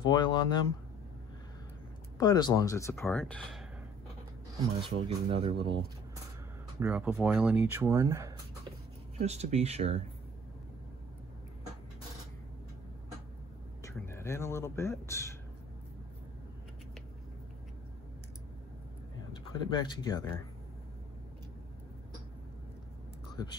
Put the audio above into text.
Oil on them, but as long as it's apart, I might as well get another little drop of oil in each one, just to be sure. Turn that in a little bit and put it back together. Clips.